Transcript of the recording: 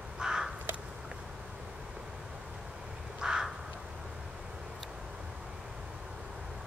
(no speech)